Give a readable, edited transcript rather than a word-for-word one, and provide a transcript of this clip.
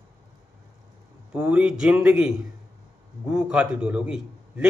पूरी जिंदगी गू खाती डोलोगी।